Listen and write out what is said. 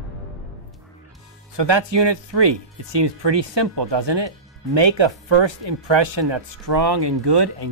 So that's Unit 3. It seems pretty simple, doesn't it? Make a first impression that's strong and good and